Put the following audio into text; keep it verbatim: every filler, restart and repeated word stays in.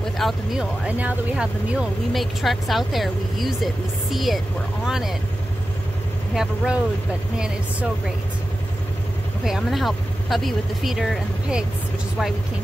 Without the mule. And now that we have the mule, we make treks out there. We use it, we see it, we're on it. We have a road, but man, it's so great. Okay, I'm gonna help hubby with the feeder and the pigs, which is why we came.